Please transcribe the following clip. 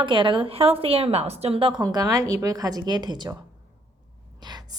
Get a healthier mouth. 좀 더 건강한 입을 가지게 되죠.